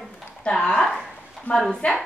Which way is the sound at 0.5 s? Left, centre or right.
Centre.